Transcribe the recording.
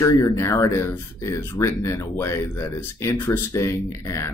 Sure your narrative is written in a way that is interesting and